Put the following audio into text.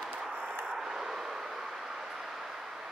(no speech)